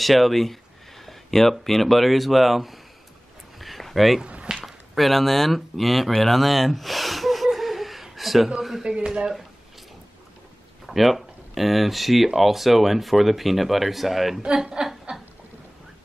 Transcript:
Shelby. Yep, peanut butter as well. Right? Right on the end? Yeah, right on the end. So I think we figured it out. Yep. And she also went for the peanut butter side.